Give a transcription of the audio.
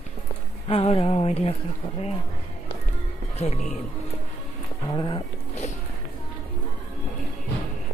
Ahora vamos a venir acá a correr. Qué lindo. La verdad.